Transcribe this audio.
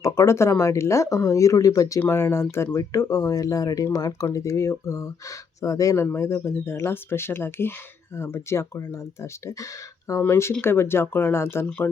ಪಕೋಡ ಥರ ಮಾಡಿಲ್ಲ, ಈರುಳ್ಳಿ ಬಜ್ಜಿ ಮಾಡೋಣ ಅಂತ ಅಂದ್ಬಿಟ್ಟು ಎಲ್ಲ ರೆಡಿ ಮಾಡ್ಕೊಂಡಿದ್ದೀವಿ. ಸೊ ಅದೇ ನನ್ನ ಮೈದ ಬಂದಿದ್ದಾರಲ್ಲ, ಸ್ಪೆಷಲಾಗಿ ಬಜ್ಜಿ ಹಾಕ್ಕೊಳ್ಳೋಣ ಅಂತ ಅಷ್ಟೇ. ಮೆಣಸಿನ್ಕಾಯಿ ಬಜ್ಜಿ ಹಾಕ್ಕೊಳ್ಳೋಣ ಅಂತ ಅಂದ್ಕೊಂಡು.